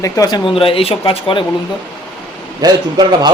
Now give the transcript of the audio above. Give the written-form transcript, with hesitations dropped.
দেখতে পাচ্ছেন বন্ধুরা, এইসব কাজ করে বলুন তো। যাই হোক, চুল কাটাটা ভালো।